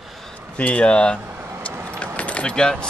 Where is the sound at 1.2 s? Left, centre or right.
Right.